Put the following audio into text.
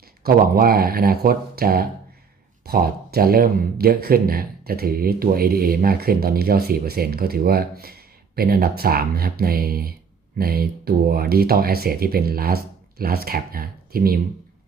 ก็หวังว่าอนาคตจะ พอร์ตจะเริ่มเยอะขึ้นนะ จะถือตัว ADA มากขึ้นตอนนี้ก็ 4%ก็ถือว่า เป็นอันดับ 3 นะครับในตัว Digital Asset ที่เป็น large cap นะที่มี